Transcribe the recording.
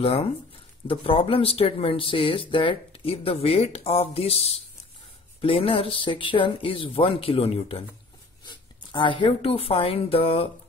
The problem statement says that if the weight of this planar section is 1 kilonewton, I have to find the